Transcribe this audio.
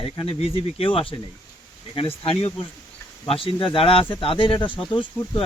এখানে বিজেপি কেউ আসে নাই, এখানে স্থানীয় বাসিন্দা যারা আছে তাদের এটা স্বতঃস্ফূর্ত।